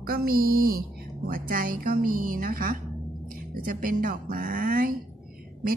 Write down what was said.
ก็มีหัวใจก็มีนะคะ หรือจะเป็นดอกไม้ เม็ด